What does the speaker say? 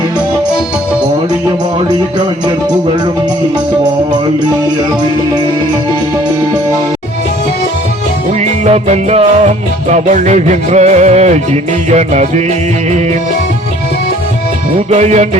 வாழிய வாழிய கலைஞர் புகழும் வாழியவே. உள்ளமெல்லாம் தவழுகின்ற இனிய நதி உதய.